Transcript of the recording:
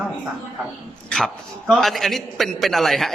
563 ครับ ครับ ก็ อันนี้เป็นอะไรฮะ